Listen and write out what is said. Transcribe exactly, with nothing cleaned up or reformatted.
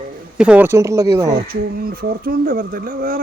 ഈ ഫോർച്യൂണറിലൊക്കെ ഇതാണോ? ഫോർച്യൂൺ ഫോർച്യൂണിന്റെ വരത്തില്ല, വേറെ.